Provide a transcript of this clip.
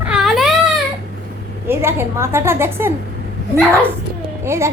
আরে এই দেখেন মাথাটা দেখছেন, এই দেখেন।